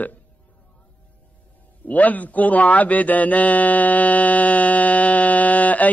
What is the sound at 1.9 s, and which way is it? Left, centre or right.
Speech, left.